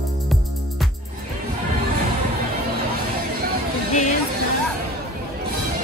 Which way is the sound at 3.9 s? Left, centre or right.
Centre.